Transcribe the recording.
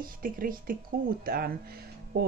Richtig, richtig gut an.